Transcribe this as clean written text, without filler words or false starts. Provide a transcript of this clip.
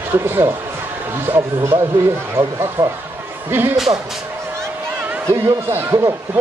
Stukken sneller. Je ziet ze altijd er voorbij vliegen, houdt je hart vast. 384. Davy Jonnestein, voorop.